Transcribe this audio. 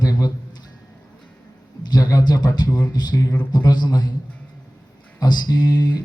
दैवत जगाच्या पाठीवर दुसरीकडे कुठंच नाही अशी.